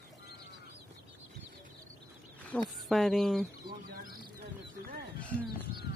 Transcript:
آفرین.